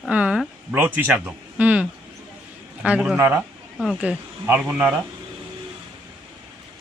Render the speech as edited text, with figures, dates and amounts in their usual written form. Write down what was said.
Blouse తీసేద్దాం. 3.5. 4.5.